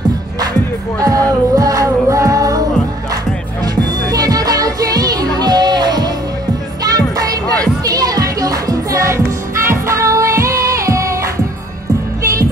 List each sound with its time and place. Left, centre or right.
0.9 s music: right
3.6 s music: right